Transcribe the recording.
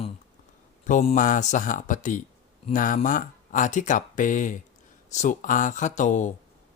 Brahmā sahapati nāma ādikappe suāgato.